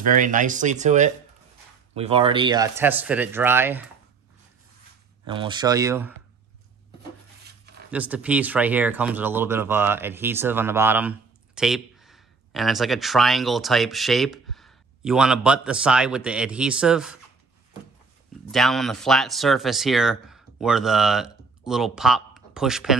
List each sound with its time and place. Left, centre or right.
0.0 s speech: centre
5.2 s speech: centre
7.9 s speech: centre
18.5 s speech: centre